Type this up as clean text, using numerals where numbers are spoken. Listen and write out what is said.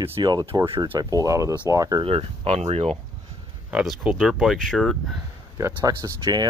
You see all the tour shirts I pulled out of this locker. They're unreal. I have this cool dirt bike shirt. Got Texxas Jam.